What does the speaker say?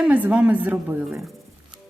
Ми з вами зробили.